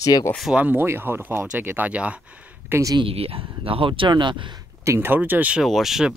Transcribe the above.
结果覆完膜以后的话，我再给大家更新一遍。然后这儿呢，顶头的这是我是。